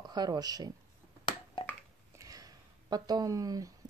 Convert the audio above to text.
Хороший. Потом